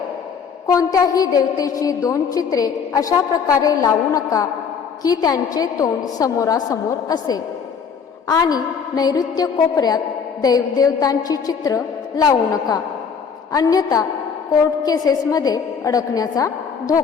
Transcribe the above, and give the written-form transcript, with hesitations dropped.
कोणत्याही देवतेची दोन चित्रे अशा प्रकारे लावू नका की त्यांचे तोंड समोरासमोर असेल आणि नैऋत्य कोपऱ्यात देवदेवतांची चित्र लावू नका, अन्यथा कोर्ट केसेसमध्ये अडकण्याचा धोका.